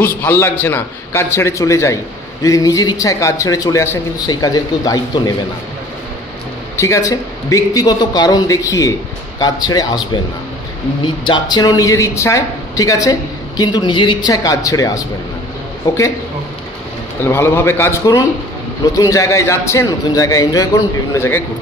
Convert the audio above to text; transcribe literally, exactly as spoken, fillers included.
ভাল লাগছে না, কাজ ছেড়ে চলে যাই। যদি নিজের ইচ্ছায় কাজ ছেড়ে চলে আসেন, কিন্তু সেই কাজের কেউ দায়িত্ব নেবে না, ঠিক আছে? ব্যক্তিগত কারণ দেখিয়ে কাজ ছেড়ে আসবেন না। যাচ্ছেনও নিজের ইচ্ছায়, ঠিক আছে, কিন্তু নিজের ইচ্ছায় কাজ ছেড়ে আসবেন না, ওকে? তাহলে ভালোভাবে কাজ করুন, নতুন জায়গায় যাচ্ছেন, নতুন জায়গায় এনজয় করুন, বিভিন্ন জায়গায় ঘুরতে।